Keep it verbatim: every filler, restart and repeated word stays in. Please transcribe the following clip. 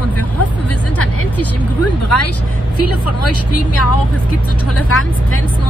Und wir hoffen, wir sind dann endlich im grünen Bereich. Viele von euch schrieben ja auch, es gibt so Toleranzgrenzen.